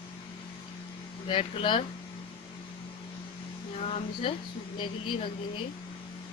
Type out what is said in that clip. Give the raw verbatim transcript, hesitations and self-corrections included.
Red colour. यहाँ हम इसे सूखने के लिए रख देंगे।